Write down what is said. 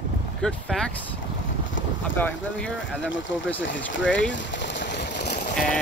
Good facts about him living here, and then we'll go visit his grave.